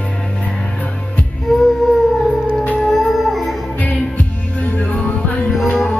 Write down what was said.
And even though I know.